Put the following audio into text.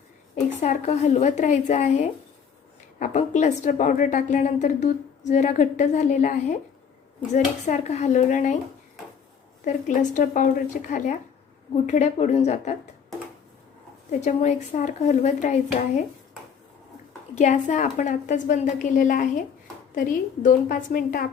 एकसारखं हलवत राहायचं आहे. आपण क्लस्टर पावडर टाकल्यानंतर दूध जरा घट्ट झालेलं आहे. जर एकसारखं हलवलं नाही तर क्लस्टर पावडरचे खाल्या गुठड्या पडून जातात, त्याच्यामुळे एकसारखं हलवत राहायचं आहे. गॅस हा आपण आत्ताच बंद केलेला आहे, तरी 2-5 मिनटं.